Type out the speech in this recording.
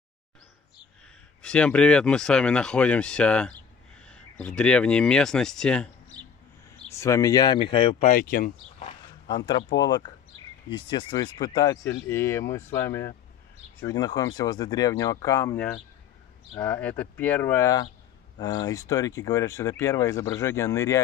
Всем привет! Мы с вами находимся в древней местности. С вами я, Михаил Пайкин, антрополог, естествоиспытатель. И мы с вами сегодня находимся возле древнего камня. Это первое, историки говорят, что это первое изображение ныряющего.